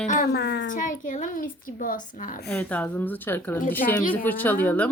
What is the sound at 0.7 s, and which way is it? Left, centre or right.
Speech, left.